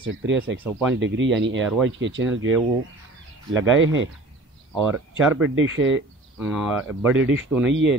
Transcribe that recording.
3S 105 degree यानी ARY के channel जो है वो लगाए हैं। और 4 फीट डिश है, बड़ी डिश तो नहीं है।